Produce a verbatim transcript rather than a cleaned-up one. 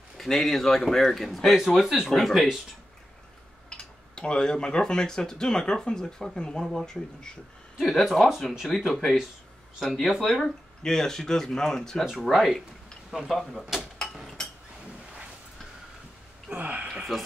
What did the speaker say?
Canadians are like Americans. Hey, so what's this rib Colder. paste? Oh yeah, my girlfriend makes that too. Dude, my girlfriend's like fucking one of all trades and shit. Dude, that's awesome. Chilito paste. Sandia flavor? Yeah, yeah, she does melon too. That's right. That's what I'm talking about. I feel.